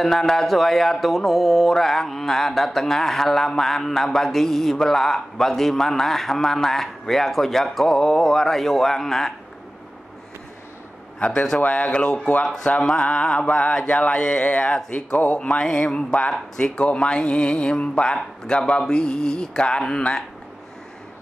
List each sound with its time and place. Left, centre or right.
0.0 s speech: centre
11.1 s a man's voice: left